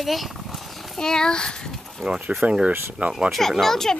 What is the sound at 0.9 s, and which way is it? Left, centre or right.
Speech, centre.